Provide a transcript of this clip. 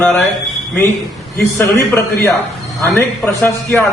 आहे. मी ही सगळी प्रक्रिया अनेक प्रशासकीय.